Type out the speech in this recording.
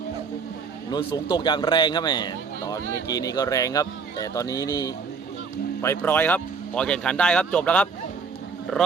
นนสูงตกอย่างแรงครับแหมตอนเมื่อกี้นี้ก็แรงครับ แต่ตอนนี้นี่ ปล่อยๆครับ พอแข่งขันได้ครับจบแล้วครับ